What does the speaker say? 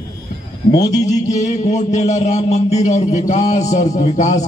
मोदी जी के एक वोट देला राम मंदिर और विकास और विकास।